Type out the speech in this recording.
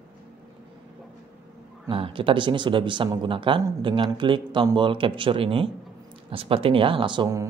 Nah, kita di sini sudah bisa menggunakan dengan klik tombol capture ini. Nah, seperti ini ya, langsung.